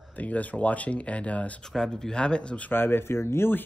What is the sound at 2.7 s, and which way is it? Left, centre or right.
Speech, left.